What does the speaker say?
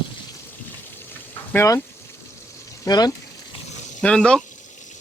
Meron? Meron? Meron daw?